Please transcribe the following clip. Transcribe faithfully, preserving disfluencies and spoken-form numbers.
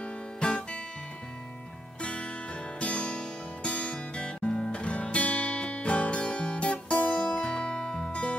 (no speech)